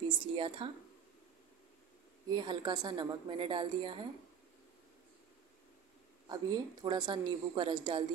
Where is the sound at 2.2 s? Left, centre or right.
Centre.